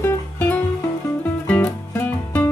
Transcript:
(no speech)